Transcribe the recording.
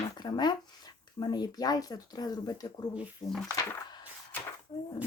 Макраме. У мене є п'яльця, тут треба зробити круглу сумочку.